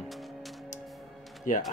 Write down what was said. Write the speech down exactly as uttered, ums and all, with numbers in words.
Yeah.